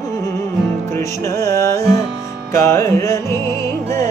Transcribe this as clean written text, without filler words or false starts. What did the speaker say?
Krishna കഴലീ.